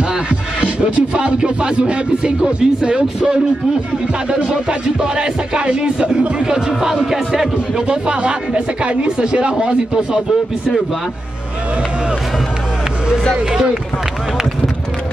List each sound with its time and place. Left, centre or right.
0.3 s speech: right; by 7.8 s centre
7.9 s speech: right